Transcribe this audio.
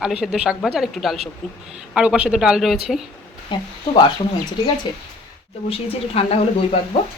আলু সেদ্ধ শাক ভাজা আর একটু ডাল শুকনো, আর ওপাশে তো ডাল রয়েছে। এত বাসন হয়েছে, ঠিক আছে, তো বসিয়েছি, একটু ঠান্ডা হলে দই পাতবো।